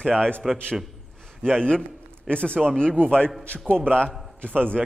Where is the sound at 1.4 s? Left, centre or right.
Centre.